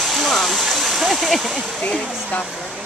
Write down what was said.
Mom. Phoenix, stop working.